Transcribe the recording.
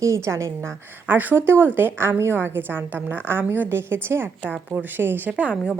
জানেন না। আর সত্যি বলতে আমিও আগে জানতাম না, আমিও দেখেছি একটা আপুর, সেই হিসেবে আমিও।